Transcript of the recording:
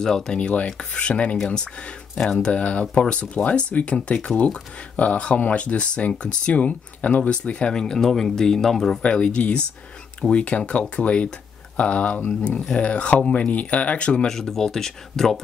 Without any like shenanigans and power supplies, we can take a look how much this thing consume, and obviously knowing the number of LEDs, we can calculate how many, actually measure the voltage drop.